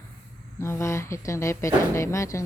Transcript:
เนาะว่าเฮ็ดจั่งใดไปจั่งใดมาจั่ง